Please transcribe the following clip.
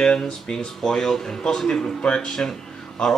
Being spoiled, and positive reflection are